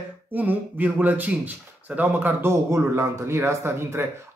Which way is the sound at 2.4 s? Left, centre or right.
Right.